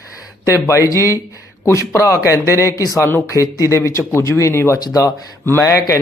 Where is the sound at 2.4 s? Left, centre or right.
Right.